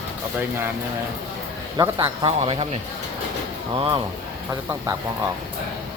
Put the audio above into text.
เอาไปงานใช่ไหม แล้วก็ตากฟองออกไหมครับนี่ อ๋อเขาจะต้องตากฟองออก